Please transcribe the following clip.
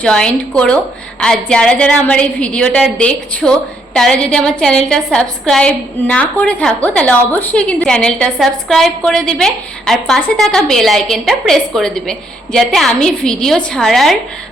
Joint করো। আর যারা যারা আমার এই ভিডিওটা দেখছো, তারা যদি আমার চ্যানেলটা সাবস্ক্রাইব না করে থাকো, তাহলে অবশ্যই কিন্তু চ্যানেলটা সাবস্ক্রাইব করে দিবে আর পাশে থাকা বেল আইকনটা প্রেস করে দিবে, যাতে আমি ভিডিও ছাড়ার